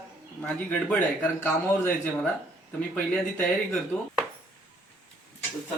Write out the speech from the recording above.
माझी गडबड आहे, कारण कामावर जायचं आहे मला, तर मी पहिली आधी तयारी करतो. तर चला.